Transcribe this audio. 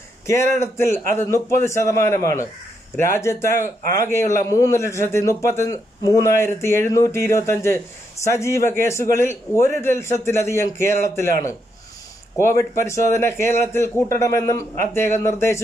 കേരളത്തിൽ അത് 30%. രാജ്യത്ത് ആകെയുള്ള 3,33,725 സജീവ കേസുകളിൽ 1 ലക്ഷത്തിലധികം കേരളത്തിലാണ്. കോവിഡ് പരിശോധന കേരളത്തിൽ കൂട്ടണമെന്നും അദ്ദേഹം നിർദ്ദേശിച്ചു.